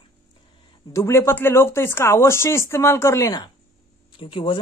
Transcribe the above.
दुबले पतले लोग तो इसका अवश्य इस्तेमाल कर लेना, क्योंकि वजन।